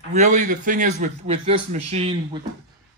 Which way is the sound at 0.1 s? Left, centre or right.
Right.